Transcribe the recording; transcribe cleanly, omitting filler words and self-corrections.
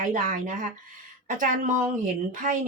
Guideline นะคะ อาจารย์มองเห็นไพ่